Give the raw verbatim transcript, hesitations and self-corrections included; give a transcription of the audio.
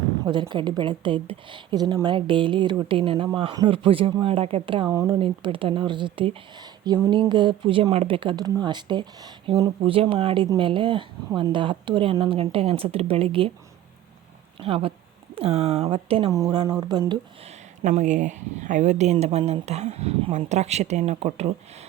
ಊದಿನ ಕಡ್ಡಿ ಬೆಳಗ್ತಾಯಿದ್ದೆ. ಇದು ನಮ್ಮ ಮನ್ಯಾಗ ಡೈಲಿ ರೂಟೀನ್. ನಮ್ಮ ಮಾವನವ್ರು ಪೂಜೆ ಮಾಡಾಕತ್ರ ಅವನು ನಿಂತು ಬಿಡ್ತಾನೆ ಅವ್ರ ಜೊತೆ. ಈವ್ನಿಂಗ್ ಪೂಜೆ ಮಾಡಬೇಕಾದ್ರೂ ಅಷ್ಟೇ, ಇವನು ಪೂಜೆ ಮಾಡಿದ ಮೇಲೆ ಒಂದು ಹತ್ತುವರೆ ಹನ್ನೊಂದು ಗಂಟೆಗೆ ಅನ್ಸತ್ತೆ ರೀ ಬೆಳಗ್ಗೆ. ಅವತ್ತು ಅವತ್ತೇ ನಮ್ಮ ಊರನವ್ರು ಬಂದು ನಮಗೆ ಅಯೋಧ್ಯೆಯಿಂದ ಬಂದಂತಹ ಮಂತ್ರಾಕ್ಷತೆಯನ್ನು ಕೊಟ್ಟರು.